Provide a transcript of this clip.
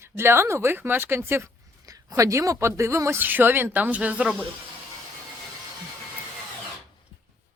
Для нових мешканців. Ходімо, подивимось, що він там вже зробив.